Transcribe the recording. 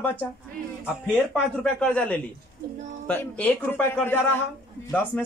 बचा। अब फिर 5 रुपया कर्जा ले लिए तो 1 रुपया कर्जा रहा, 10 में।